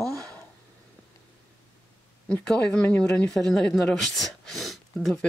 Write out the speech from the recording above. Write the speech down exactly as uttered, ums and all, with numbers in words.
Mikołaj wymienił renifery na jednorożce. Dopiero.